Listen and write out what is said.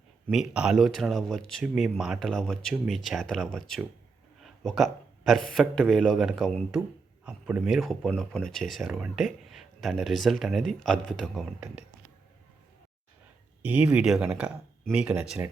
మీ ఆలోచనలు అవ్వచ్చు, మీ మాటలు అవ్వచ్చు, మీ చేతలు అవ్వచ్చు, ఒక పర్ఫెక్ట్ వేలో కనుక ఉంటూ అప్పుడు మీరు హోపోనోపోనో చేశారు అంటే దాని రిజల్ట్ అనేది అద్భుతంగా ఉంటుంది. ఈ వీడియో కనుక మీకు నచ్చినట్లయితే.